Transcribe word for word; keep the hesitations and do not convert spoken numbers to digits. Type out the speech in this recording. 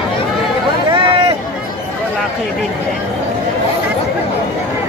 कल आखिरी दिन है।